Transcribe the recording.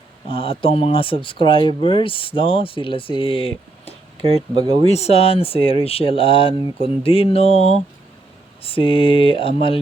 Atong mga subscribers, no, sila si Kurt Bagawisan, si Rachel Ann Condino, si Amal.